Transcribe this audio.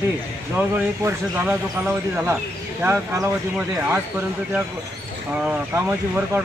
जवळजवळ एक वर्ष झाला, जो कालावधी झाला त्या कालावधीमध्ये आजपर्यंत त्या कामाची वर्क.